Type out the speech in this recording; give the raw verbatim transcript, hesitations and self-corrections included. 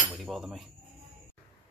Doesn't really bother me.